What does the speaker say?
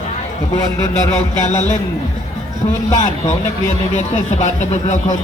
ขบวนรณรงค์การละเล่น พื้นบ้านของนักเรียนโรงเรียนเทศบาลตำบลประคม